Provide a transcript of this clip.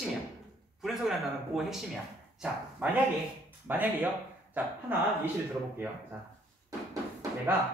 핵심이야. 불연속이라는 단어는 그 핵심이야. 자, 만약에요. 자, 하나 예시를 들어볼게요. 자, 내가